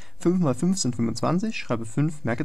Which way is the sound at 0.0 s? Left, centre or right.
Centre.